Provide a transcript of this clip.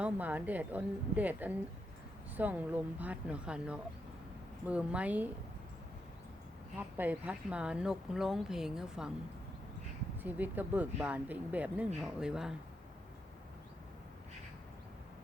มาแดดอ่อนแดดอัน ส่องลมพัดเนาะค่ะเนาะ เบอร์ไม้ พัดไปพัดมานกร้องเพลงให้ฟัง ชีวิตก็เบิกบานไปอีกแบบหนึ่งเนาะเอ่ยว่า